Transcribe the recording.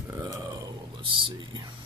Oh, let's see.